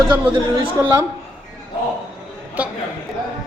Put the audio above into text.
জন্মদিন উইশ করলাম। তো।